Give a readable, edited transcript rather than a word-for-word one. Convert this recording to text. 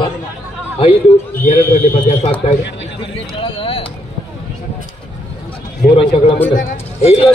5-2ರಲ್ಲಿ ಪಂದ್ಯ ಸಾಗ್ತಾ ಇದೆ. 3 ಅಂಕಗಳ ಮುನ್ನಡೆ. ಇಲ್ಲ.